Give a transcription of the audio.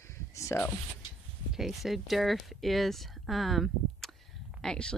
So, okay, so Durf is actually